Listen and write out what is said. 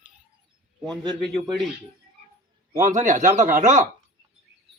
500 રૂપિયા જેવું પડ્યું છે. 500 ની 1000 તો કાઢો.